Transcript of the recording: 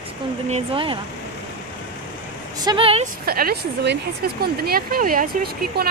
تكون الدنيا زوينة. الشمال علاش زوين؟ حيت كتكون الدنيا خاوية. عرفتي باش كيكون.